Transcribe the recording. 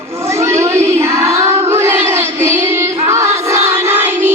உலகத்தில் ஆசானாய்.